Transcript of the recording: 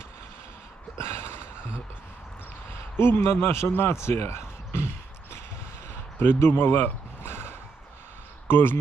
Умна наша нація придумала кожну.